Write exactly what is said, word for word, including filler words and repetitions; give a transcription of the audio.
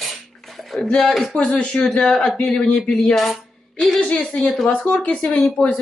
для, использующую для отбеливания белья. Или же, если нет у вас хлорки, если вы не пользуетесь,